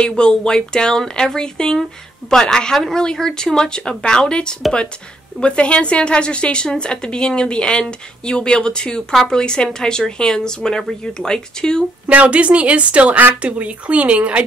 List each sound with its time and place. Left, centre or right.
0.0 s speech: left
9.1 s speech: centre
12.1 s speech: right